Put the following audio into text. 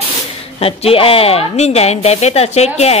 Chị ơi, nên vậy để bé tao sẽ kia.